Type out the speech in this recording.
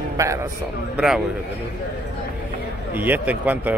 Pero son bravos. ¿Y este en cuánto se